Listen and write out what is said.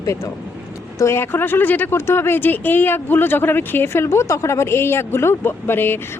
পেত। তো এখন আসলে যেটা করতে হবে, যে এই আখগুলো যখন আমি খেয়ে ফেলবো তখন আবার এই আখগুলো মানে।